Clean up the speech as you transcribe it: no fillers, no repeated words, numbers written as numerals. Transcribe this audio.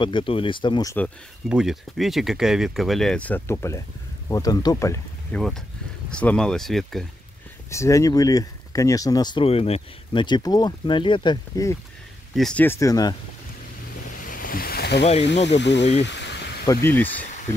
Подготовились к тому, что будет. Видите, какая ветка валяется от тополя? Вот он тополь, и вот сломалась ветка. Все они были, конечно, настроены на тепло, на лето, и, естественно, аварий много было, и побились.